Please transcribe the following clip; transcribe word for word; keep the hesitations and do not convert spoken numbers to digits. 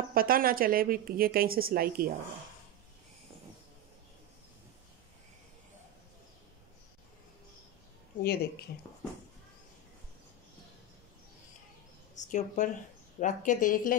पता ना चले भी ये कहीं से सिलाई किया हुआ। ये देखें, इसके ऊपर रख के देख लें।